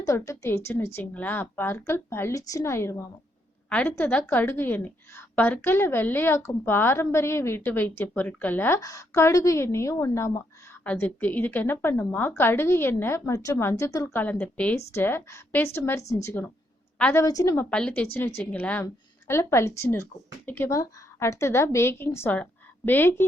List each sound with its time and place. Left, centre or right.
0.0 s a woman's voice: left
2.3 s a woman's voice: left
3.7 s a woman's voice: left
8.8 s a woman's voice: left
10.8 s a woman's voice: left
14.1 s a woman's voice: left
14.8 s a woman's voice: left
17.2 s a woman's voice: left
17.7 s a woman's voice: centre
18.1 s a woman's voice: left
20.7 s a woman's voice: left